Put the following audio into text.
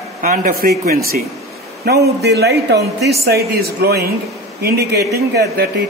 and the frequency. Now the light on this side is glowing, indicating that it